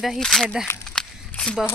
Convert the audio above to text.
ही फायदा। सुबह।